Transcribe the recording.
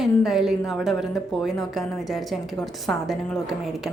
എന്തായാലും ഇന്ന് അവിടെ വരുന്ന് പോയി നോക്കാമെന്ന് വിചാരിച്ച് എനിക്ക് കുറച്ച് സാധനങ്ങളൊക്കെ മേടിക്കണം.